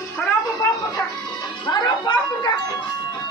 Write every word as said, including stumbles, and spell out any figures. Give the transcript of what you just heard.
अरे बाप का, अरे बाप का।